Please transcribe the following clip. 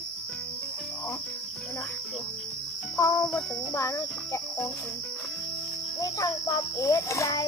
อ๋อเดี๋ยวนะดู พอมาถึงบ้านแล้วแกะของกิน มีทั้ง Pop It ใหญ่